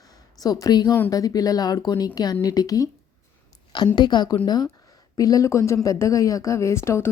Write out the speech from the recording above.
So ఫ్రీగా ఉంటుంది పిల్లలు ఆడుకోనీకి అన్నిటికీ. అంతేకాకుండా పిల్లలు కొంచెం పెద్దగా అయ్యాక వేస్ట్ అవుతుంది.